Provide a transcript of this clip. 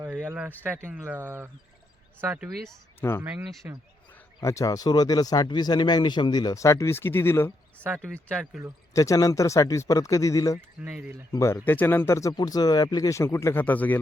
याला स्टार्टिंगला 60-20. मॅग्नेशियम. अच्छा, सुरुवातीला 60-20 आणि मॅग्नेशियम दिलं. 60-20 किती दिलं? 60-20 4 किलो. त्याच्यानंतर 60-20 परत कधी दिलं? नाही दिलं. बरं, त्याच्यानंतरचं पुढचं ॲप्लिकेशन कुठल्या खताचं गेलं?